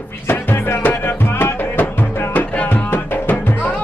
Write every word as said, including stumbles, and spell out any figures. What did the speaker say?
في جبل عرفات.